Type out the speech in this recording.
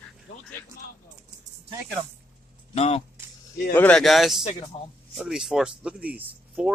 Don't take them out, though. I'm taking them. No. Yeah, look at that, guys. I'm taking them home. Look at these four. Look at these four.